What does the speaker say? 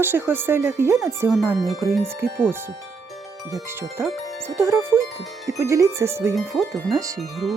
Ваших оселях є національний український посуд? Якщо так, сфотографуйте і поділіться своїм фото в нашій групі.